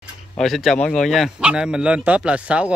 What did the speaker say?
Rồi xin chào mọi người nha. Hôm nay mình lên top là 6 con.